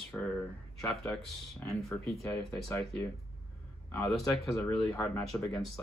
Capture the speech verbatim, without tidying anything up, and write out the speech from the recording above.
For trap decks and for P K if they scythe you. Uh, this deck has a really hard matchup against